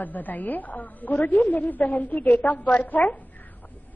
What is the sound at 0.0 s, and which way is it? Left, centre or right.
A woman's voice, left.